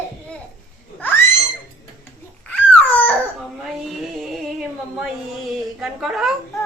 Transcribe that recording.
মামাই মামাই গান করো।